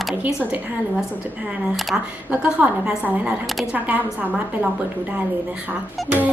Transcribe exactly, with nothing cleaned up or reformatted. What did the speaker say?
ไปที่ ศูนย์จุดเจ็ดห้า หรือว่า ศูนย์จุดห้า นะคะ แล้วก็คอร์ดเนี่ยแพรใส่ไว้แล้วทั้ง Instagram สามารถไปลองเปิดดูได้เลยนะคะ